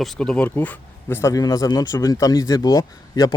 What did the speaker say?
To wszystko do worków. Wystawimy na zewnątrz, żeby tam nic nie było. Ja